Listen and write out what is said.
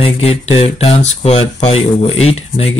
Negative tan squared pi over 8.